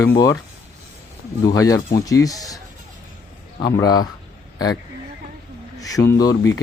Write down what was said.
November 2025 আমরা এক সুন্দর বিকেল।